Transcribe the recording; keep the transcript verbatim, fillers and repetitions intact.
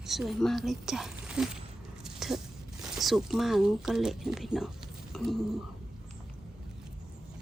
สวยมากเลยจ้ะ เถอะ สุกมากก็เละนะพี่น้องอืม